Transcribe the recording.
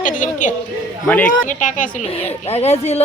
মানে টাকা ছিল। টাকা ছিল।